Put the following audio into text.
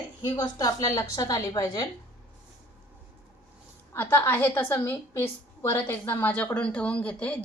ही गोष्ट आपल्या लक्षात आली पाहिजे. आता आहे तसं मी पीस परत एकदा माझ्याकडून ठेवून घेते.